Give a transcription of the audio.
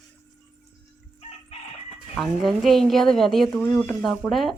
அங்கங்கே எங்கேயாவது விதைய தூவி விட்டுருந்தா கூட.